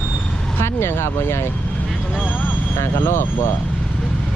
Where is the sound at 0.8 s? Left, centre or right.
Left.